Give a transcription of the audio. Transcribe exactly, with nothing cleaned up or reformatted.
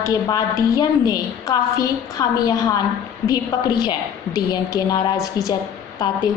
के बाद डीएम ने काफी खामियां भी पकड़ी है। डीएम के नाराजगी जताते।